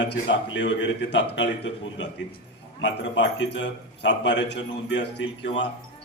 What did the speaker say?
दाखले वगैरे ते तात्काळ इथंच होऊन जातील. मात्र बाकीचं सातबाऱ्याच्या नोंदी असतील किंवा